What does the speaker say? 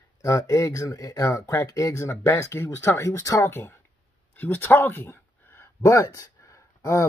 Eggs and crack eggs in a basket. He was talking. He was talking. He was talking. But